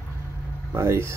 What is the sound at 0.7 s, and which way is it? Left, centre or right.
Speech, right.